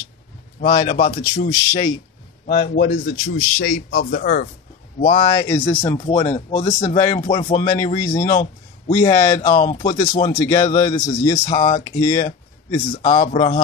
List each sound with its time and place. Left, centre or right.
0.6 s speech: left
1.5 s speech: centre
2.6 s speech: left
5.0 s speech: left
5.3 s speech: centre
8.3 s speech: left
8.9 s speech: centre
9.4 s speech: left
10.4 s speech: centre
11.3 s speech: left
11.8 s speech: centre
12.9 s speech: left